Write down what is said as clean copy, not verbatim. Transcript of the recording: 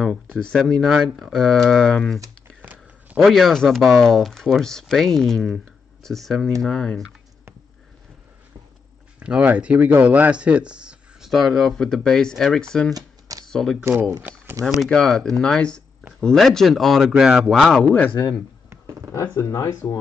No, to 79. Oyarzabal for Spain to 79. All right, here we go. Last hits. Started off with the base Ericsson, solid gold. And then we got a nice legend autograph. Wow, who has him? That's a nice one.